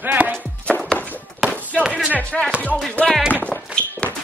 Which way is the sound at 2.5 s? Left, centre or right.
Right.